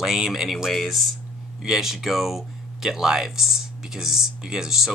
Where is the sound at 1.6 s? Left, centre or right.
Centre.